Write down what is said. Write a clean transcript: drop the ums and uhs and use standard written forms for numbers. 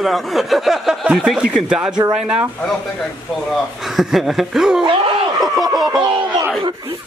You think you can dodge her right now? I don't think I can pull it off. Oh my!